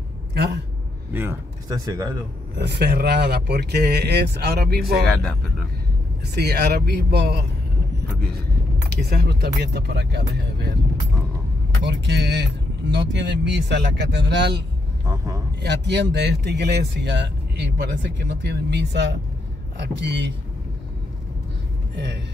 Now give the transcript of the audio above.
Ah. Mira, está cegado. Cerrada, porque es ahora mismo. Cegada, perdón. Sí, ahora mismo. Porque quizás no está abierta por acá, déjeme ver. Porque no tiene misa, la catedral atiende esta iglesia y parece que no tiene misa aquí.